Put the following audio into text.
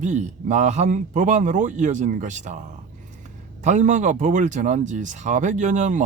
나한 법안으로 이어진 것이다. 달마가 법을 전한 지 400여 년.